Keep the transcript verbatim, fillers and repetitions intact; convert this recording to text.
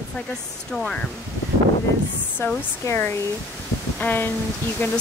It's like a storm. It is so scary, and you can just